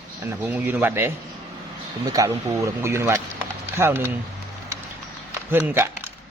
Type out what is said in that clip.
อันนั้นผมอยู่ในวัดเด้ ผมไปกราบหลวงปู่แล้วผมก็อยู่ในวัดข้าวหนึ่ง เพิ่นกะ